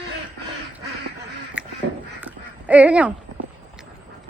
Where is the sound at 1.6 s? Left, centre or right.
Centre.